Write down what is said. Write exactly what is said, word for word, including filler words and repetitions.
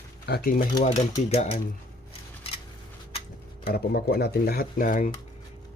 Aking mahiwagang pigaan para po makuha natin lahat ng